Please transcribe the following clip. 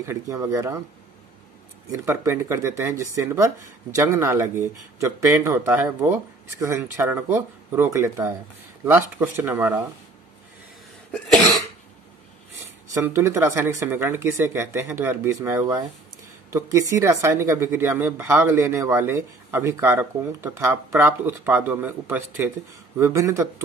खिड़कियां वगैरह, इन पर पेंट कर देते हैं जिससे इन पर जंग ना लगे। जो पेंट होता है वो इसके संक्षारण को रोक लेता है। लास्ट क्वेश्चन हमारा, संतुलित रासायनिक समीकरण किसे कहते हैं? 2020 में आया हुआ है। तो किसी रासायनिक अभिक्रिया में भाग लेने वाले अभिकारकों तथा प्राप्त उत्पादों में उपस्थित विभिन्न तत्वों।